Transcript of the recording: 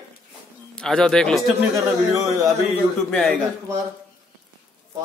आ जाओ, देख लो। डिस्टर्ब नहीं करना, वीडियो अभी यूट्यूब में आएगा। कुमार।